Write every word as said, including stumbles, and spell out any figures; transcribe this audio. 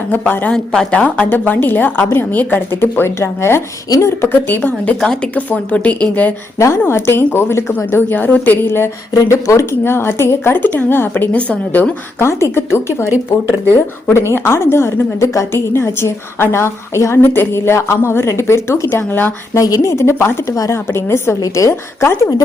பாரா பார்த்தா அந்த வண்டியில அபிராமியை கடத்திட்டு போயிடுறாங்க. இன்னொரு பக்கம் தீபா வந்து கார்த்திக்கு ஃபோன் போட்டு, எங்க நானும் அத்தையும் கோவிலுக்கு வந்தோம், யாரோ தெரியல ரெண்டு பொறுக்கிங்க அத்தையை கடத்திட்டாங்க அப்படின்னு சொன்னதும் கார்த்திக்கு தூக்கி வாரி போட்டுருது. உடனே ஆனந்தும் அருணும் வந்து, கார்த்தி என்ன ஆச்சு? அண்ணா யாருன்னு தெரியல, அம்மாவை ரெண்டு பேர் தூக்கிட்டாங்களா, நான் என்ன ஏதுன்னு பார்த்துட்டு வரேன் அப்படின்னு சொல்லிட்டு கார்த்தி வந்து.